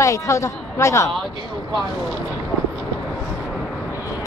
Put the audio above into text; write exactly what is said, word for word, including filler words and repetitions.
喂，偷偷，Michael。幾好乖喎。